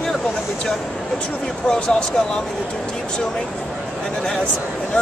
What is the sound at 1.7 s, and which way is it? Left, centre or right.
Speech, centre.